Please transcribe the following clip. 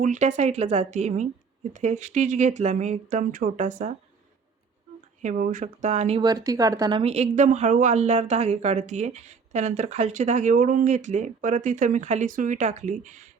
उलट्या साईडला जाते मी. इथे एक स्टिच घेतला मी एकदम छोटासा, हे बघू शकता. आणि वरती काढताना मी एकदम हळू अल्लार धागे काढतीये. त्यानंतर खालचे धागे ओढून घेतले. परत इथं मी खाली सुई टाकली.